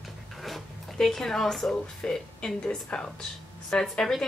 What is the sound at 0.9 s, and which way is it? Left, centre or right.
A woman's voice, centre.